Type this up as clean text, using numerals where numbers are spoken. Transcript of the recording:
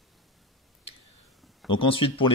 Donc ensuite pour les